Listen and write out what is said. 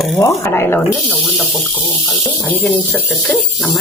கடாயில் வந்து இந்த உளுந்தை போட்டுக்குருவோம். கலந்து 5 நிமிஷத்துக்கு நம்ம.